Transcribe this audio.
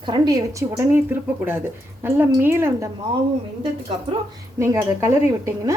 கரண்டியை வச்சு உடனே திருப்பக்கூடாது. நல்லா மேலே அந்த மாவும் வெந்ததுக்கு அப்புறம் நீங்கள் அதை கலரி விட்டிங்கன்னா.